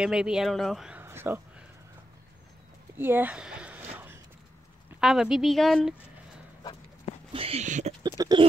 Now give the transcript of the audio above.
Maybe, I don't know. So, yeah. I have a BB gun.